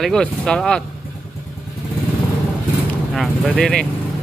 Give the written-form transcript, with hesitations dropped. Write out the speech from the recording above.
Sekaligus sold out. Nah, seperti ini.